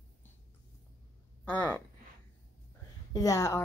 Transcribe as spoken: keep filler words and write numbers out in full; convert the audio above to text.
Um, that are.